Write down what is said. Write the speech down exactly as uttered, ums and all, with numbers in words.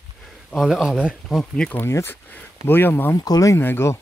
Ale, ale, to nie koniec, bo ja mam kolejnego.